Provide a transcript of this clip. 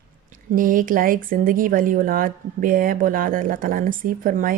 नेक लायक ज़िंदगी वाली औलाद, बेऐब औलाद अल्लाह ताला नसीब फरमाए।